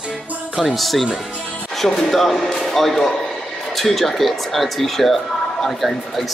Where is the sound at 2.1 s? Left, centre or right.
Centre.